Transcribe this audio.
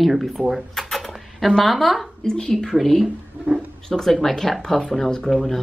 Here before. And Mama, isn't she pretty? She looks like my cat Puff when I was growing up.